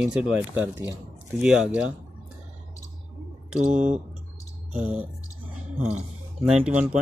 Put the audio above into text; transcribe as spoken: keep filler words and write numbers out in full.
से डिवाइड कर दिया तो ये आ गया तो हाँ ninety one point.